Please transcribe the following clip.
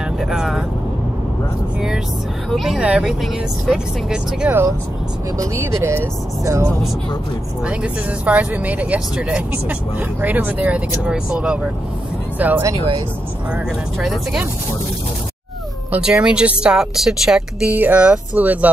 And here's hoping that everything is fixed and good to go. We believe it is. So I think this is as far as we made it yesterday. Right over there, I think is where we pulled over. So anyways, we're gonna try this again. Well, Jeremy just stopped to check the fluid level.